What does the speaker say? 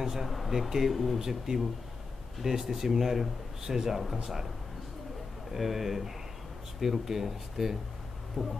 De que o objetivo deste seminário seja alcançado. Espero que este pouco.